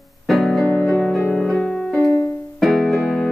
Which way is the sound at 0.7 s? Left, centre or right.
Left.